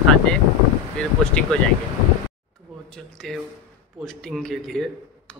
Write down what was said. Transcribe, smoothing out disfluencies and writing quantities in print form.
खाते, फिर पोस्टिंग को जाएंगे। तो वो चलते हैं पोस्टिंग के लिए।